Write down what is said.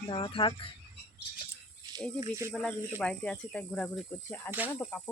দেওয়া থাক। এই যে বিকেলবেলা যেহেতু বাড়িতে আছি তাই ঘোরাঘুরি করছি। আর জানো তো কাপড়।